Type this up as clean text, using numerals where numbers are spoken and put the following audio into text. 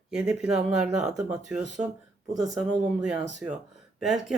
Yeni planlarla adım atıyorsun. Bu da sana olumlu yansıyor. Belki